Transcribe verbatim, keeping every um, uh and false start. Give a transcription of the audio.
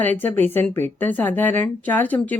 घालायचं बेसन पीठ. तर साधारण चार चमचे.